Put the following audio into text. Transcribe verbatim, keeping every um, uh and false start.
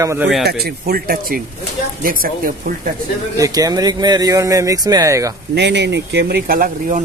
मतलब यहाँ पे full touching, full touching देख सकते हो, फुल टचिंग। ये कैमरिक में, रियोन में, मिक्स में आएगा? नहीं नहीं नहीं, कैमरिक अलग, रियोन।